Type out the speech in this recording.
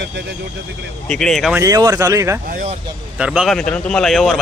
त्याच्या जोडच्या तिकडे. तिकडे आहे का? म्हणजे व्यवहार चालू आहे का? हा, व्यवहार चालू. तर बघा मित्रांनो, तुम्हाला व्यवहार.